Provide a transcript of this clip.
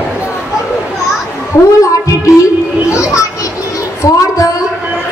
Wholeheartedly for the.